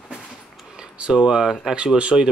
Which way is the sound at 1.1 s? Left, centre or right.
Centre.